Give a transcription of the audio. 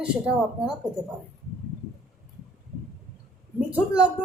সেটাও আপনারা পেতে পারেন। মিথুন লগ্ন।